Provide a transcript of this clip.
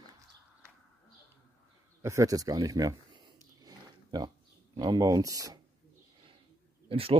Er fährt jetzt gar nicht mehr. Ja, dann haben wir uns entschlossen.